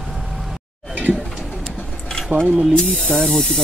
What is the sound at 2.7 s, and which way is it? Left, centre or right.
Speech, left.